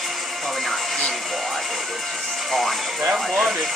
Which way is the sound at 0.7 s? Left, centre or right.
Centre.